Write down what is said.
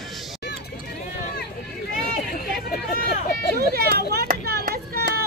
Two down, one to go. Let's go.